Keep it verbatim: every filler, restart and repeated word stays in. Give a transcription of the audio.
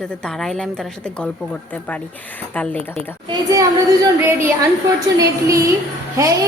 যাতে তারা এলে আমি তার সাথে গল্প করতে পারি তার লেগা। এই যে আমরা দুজন রেডি। আনফরচুনেটলি হ্যাঁ।